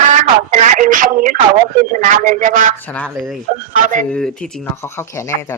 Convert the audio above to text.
ถ้าเขาชนะเองรอบนี้เขาก็คือชนะเลยใช่ปะ ชนะเลยแต่คือที่จริงน้องเขาเข้าแขนแน่แต่